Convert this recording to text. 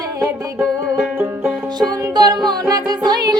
দ্বিগুণ। সুন্দর মন আজ।